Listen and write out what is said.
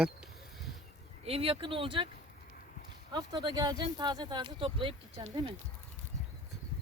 Ev yakın olacak. Haftada geleceksin, taze taze toplayıp gideceksin, değil mi?